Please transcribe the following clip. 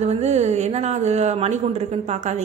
அது வந்து என்னடா அது மணிக்குண்டு இருக்குன்னு பார்க்காதீங்க.